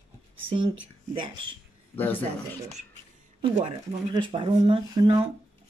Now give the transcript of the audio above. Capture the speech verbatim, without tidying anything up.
cinco, dez. dez euros. Agora, vamos raspar uma que não.